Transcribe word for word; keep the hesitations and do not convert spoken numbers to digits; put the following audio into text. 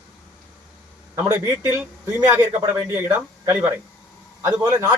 நம்முடைய வீட்டில் தூய்மையாக இருக்கப்பட வேண்டிய இடம் கழிவறை. அதுபோல.